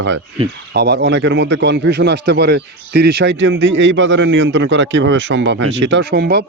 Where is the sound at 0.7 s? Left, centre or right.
Right.